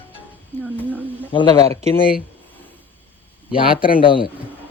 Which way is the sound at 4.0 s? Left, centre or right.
Centre.